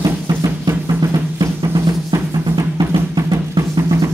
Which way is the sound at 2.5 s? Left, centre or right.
Right.